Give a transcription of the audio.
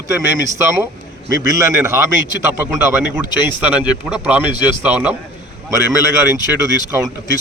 మేము ఇస్తాము మీ బిల్ అని నేను హామీ ఇచ్చి తప్పకుండా అవన్నీ కూడా చేయిస్తానని చెప్పి కూడా ప్రామిస్ చేస్తా ఉన్నాం. మరి ఎమ్మెల్యే గారు ఇనిషియేటివ్.